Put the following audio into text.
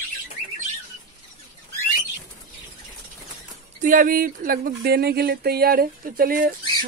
तो ये अभी लगभग देने के लिए तैयार है। तो चलिए।